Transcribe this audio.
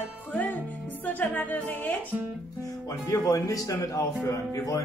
Brühl. Misaotra anareo rehetra. Und wir wollen nicht damit aufhören. Wir wollen.